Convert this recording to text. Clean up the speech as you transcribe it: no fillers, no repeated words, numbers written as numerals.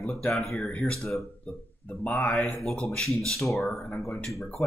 Look down here, here's the my local machine store, and I'm going to request.